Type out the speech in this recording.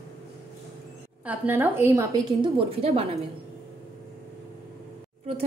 আপনারাও এই মাপেই কিন্তু বরফিটা বানাবেন। প্রথমে।